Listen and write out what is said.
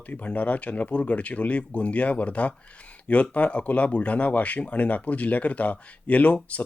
भंडारा, चंद्रपूर, गडचिरोली, गोंदिया, वर्धा, यवतमाळ, अकोला, बुलढाणा, वाशिम आणि नागपूर जिल्ह्याकरिता येलो.